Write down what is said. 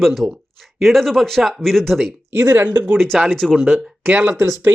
ബന്ധവും ഇടതുപക്ഷ വിരുദ്ധതയും ഇത് രണ്ടും കൂടി ചാലിച്ചുകൊണ്ട് കേരളത്തിൽ.